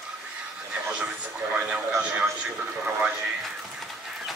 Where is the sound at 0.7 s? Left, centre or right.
Centre.